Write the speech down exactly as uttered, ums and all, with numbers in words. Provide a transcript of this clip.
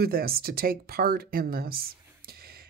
This, to take part in this.